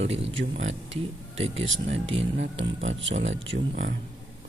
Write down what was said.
Lil Jum'ati tegasna dina tempat salat Jum'ah.